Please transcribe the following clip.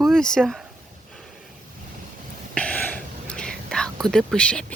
Так, куди б ще?